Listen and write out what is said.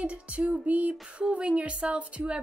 To be proving yourself to